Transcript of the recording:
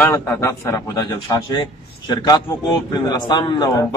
تعداد سره په دا جلسه شي شرکت وکړو. 15 نومبر.